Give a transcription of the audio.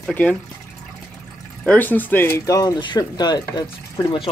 Again. Ever since they got on the shrimp diet, that's pretty much